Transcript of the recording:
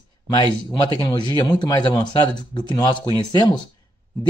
mas uma tecnologia muito mais avançada do que nós conhecemos?